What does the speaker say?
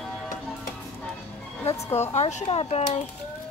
Let's go. Or should I buy?